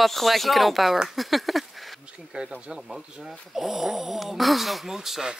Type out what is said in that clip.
Gebruik je knolpower. Misschien kan je dan zelf motorzagen. Oh, moet ik zelf motorzagen.